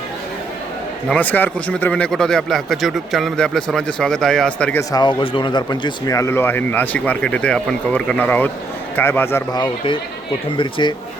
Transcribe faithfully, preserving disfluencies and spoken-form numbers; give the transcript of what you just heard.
नमस्कार, कृषी मित्र विनय कोटावदे, आपल्या हक्काच्या यूट्यूब चॅनलमध्ये आपल्या सर्वांचे स्वागत आहे. आज तारीख आहे सहा ऑगस्ट दोन हजार पंचवीस. मी आलेलो आहे नाशिक मार्केट येथे. आपण कव्हर करणार आहोत काय बाजार भाव होते कोथिंबीरचे.